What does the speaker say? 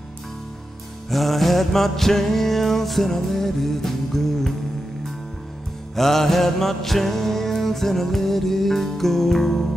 I had my chance and I let it go. I had my chance and I let it go.